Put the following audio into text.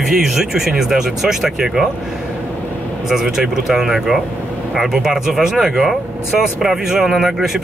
W jej życiu się nie zdarzy coś takiego, zazwyczaj brutalnego, albo bardzo ważnego, co sprawi, że ona nagle się